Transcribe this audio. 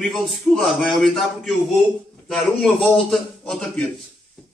O nível de dificuldade vai aumentar porque eu vou dar uma volta ao tapete.